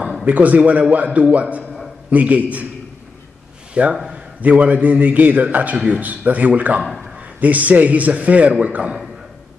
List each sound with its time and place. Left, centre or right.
0.2 s a man's voice: right
3.8 s a man's voice: right
6.8 s a man's voice: centre
7.2 s a man's voice: right